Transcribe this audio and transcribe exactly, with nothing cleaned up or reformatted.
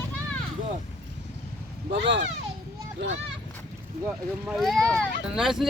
ఇగో బాబా, ఇగో ఇది మా ఇల్లు. నేషనల్.